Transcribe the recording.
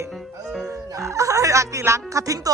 เออ อากีรักเขาทิ้งตัว